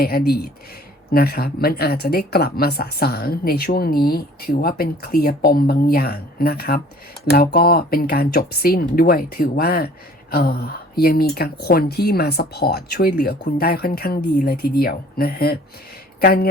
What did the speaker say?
อดีต นะครับ มันอาจจะได้กลับมาสะสางในช่วงนี้ ถือว่าเป็นเคลียร์ปมบางอย่างนะครับ แล้วก็เป็นการจบสิ้นด้วย ถือว่า ยังมีคนที่มา support ช่วยเหลือคุณได้ค่อนข้างดีเลยทีเดียวนะฮะ การ